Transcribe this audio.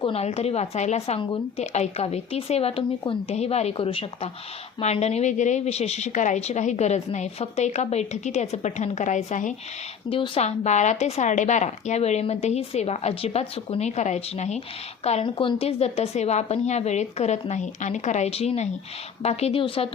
कोणाला तरी वाचायला सांगून ते ऐकावे. ती सेवा तुम्ही कोणत्याही वारी करू शकता. मांडणी वगैरे विशेष अशी करायची काही गरज नाही. फक्त एका बैठकीत याचं पठण करायचं आहे. दिवसा 12 ते 12:30 या वेळेमध्ये ही सेवा अजिबात चुकूनही करायची नाही, कारण कोणतीच दत्तसेवा आपण ह्या वेळेत करत नाही आणि करायचीही नाही. बाकी दिवसा.